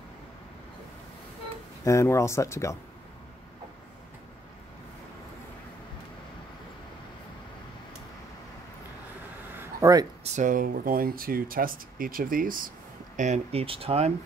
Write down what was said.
And we're all set to go. All right, so we're going to test each of these, and each time